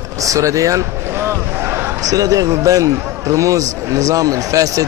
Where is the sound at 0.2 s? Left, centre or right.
Right.